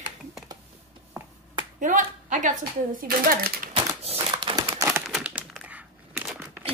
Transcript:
You know what? I got something that's even better.